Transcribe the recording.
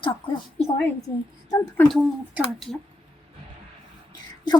붙여왔고요. 이걸 이제 깜빡한 종이에 붙여볼게요. 이거.